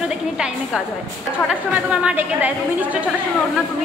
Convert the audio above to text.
দেখিনি টাইমে কাজ হয়। 6টার সময় তোমার মা ডেকে দেয়, তুমি নিশ্চয়ই 6টার সময় ওঠো না, তুমি।